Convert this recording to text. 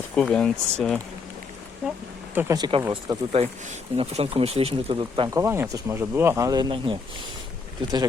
Więc no, taka ciekawostka. Tutaj na początku myśleliśmy, że to do tankowania coś może było, ale jednak nie. Tu też.